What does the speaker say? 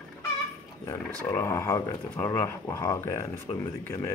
يعني بصراحة حاجة تفرح وحاجة يعني في قمة الجمال.